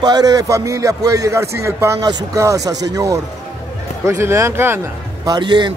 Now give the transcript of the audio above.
Padre de familia puede llegar sin el pan a su casa, señor. Pues si le dan ganas. Pariente.